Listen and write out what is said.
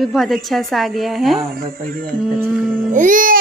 बहुत अच्छा सा आ गया है। हाँ, पहली बार।